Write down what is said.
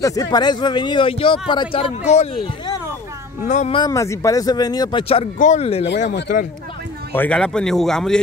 Sí, para eso he venido yo, para echar gol. No, mamá, si para eso he venido, para echar gol. Le voy a mostrar. Oígala, pues ni jugamos, dije.